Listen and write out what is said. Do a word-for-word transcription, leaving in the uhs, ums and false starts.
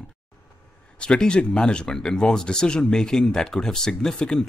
Strategic management involves decision-making that could have significant